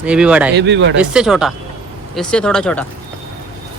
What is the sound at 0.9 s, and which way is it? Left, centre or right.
Speech, centre.